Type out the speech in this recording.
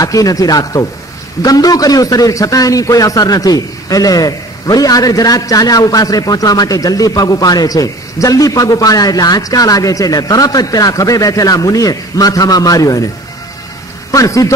બાકી નથી રાખતો. ગંદુ કર્યું શરીર છતાં એની કોઈ અસર નથી. એટલે વળી આગળ જરાક ચાલ્યા ઉપાશ્રય પહોંચવા માટે જલ્દી પગ ઉપાડે છે. જલ્દી પગ ઉપાડ્યા એટલે આંચકા લાગે છે, એટલે તરત જ પેલા ખભે બેઠેલા મુનિએ માથામાં માર્યો એને, પણ સીધો.